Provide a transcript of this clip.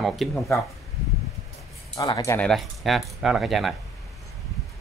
1900. Đó là cái chai này đây ha, đó là cái chai này.